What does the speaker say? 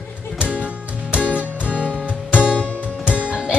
I